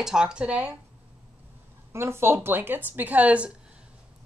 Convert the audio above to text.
Talk today. I'm gonna fold blankets because